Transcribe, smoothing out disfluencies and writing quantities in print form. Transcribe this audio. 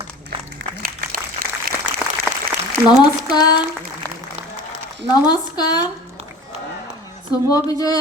নমস্কার, নমস্কার। শুভ বিজয়া।